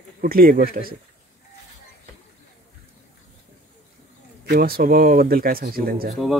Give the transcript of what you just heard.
कुठली एक गोष्ट अशी किंवा स्वभावाबद्दल काय सांगशील त्यांच्या? स्वभाव.